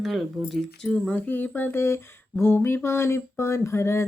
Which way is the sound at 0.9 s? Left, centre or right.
Left.